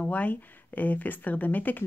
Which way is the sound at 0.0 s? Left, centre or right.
Left.